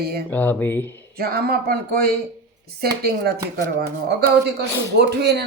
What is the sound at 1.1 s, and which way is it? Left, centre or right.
Speech, right.